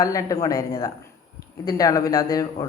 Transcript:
വാൽനട്ടും കൂടെ അരിഞ്ഞതാണ്. ഇതിന്റെ അളവിൽ അത്.